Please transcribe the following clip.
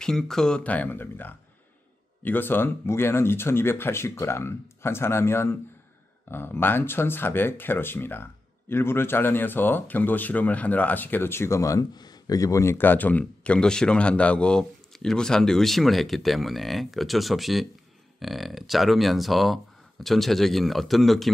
핑크 다이아몬드입니다. 이것은 무게는 2280g, 환산하면 11,400캐럿입니다. 일부를 잘라내서 경도 실험을 하느라 아쉽게도 지금은 여기 보니까 좀 경도 실험을 한다고 일부 사람들이 의심을 했기 때문에 어쩔 수 없이 자르면서 전체적인 어떤 느낌.